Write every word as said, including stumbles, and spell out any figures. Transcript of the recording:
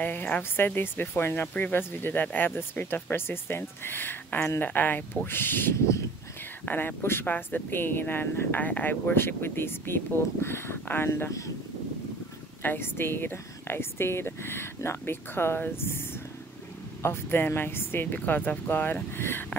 I have said this before in a previous video that I have the spirit of persistence, and I push and I push past the pain, and I, I worship with these people, and I stayed. I stayed not because of them, I stayed because of God.